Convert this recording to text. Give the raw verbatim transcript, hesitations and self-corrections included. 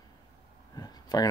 If I can.